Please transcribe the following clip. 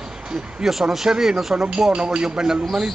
Io sono sereno, sono buono, voglio bene all'umanità.